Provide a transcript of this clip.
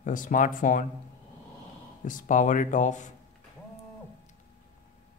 your smartphone. Just power it off.